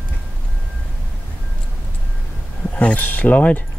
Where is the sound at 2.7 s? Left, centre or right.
Left.